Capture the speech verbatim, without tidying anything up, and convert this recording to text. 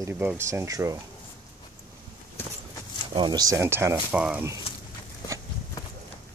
Ladybug Central on the Santana Farm.